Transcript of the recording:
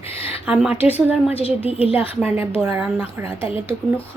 আর মাটির চুলার মাঝে যদি ইলা মানে বড়া রান্না করা, তাইলে তো কুনু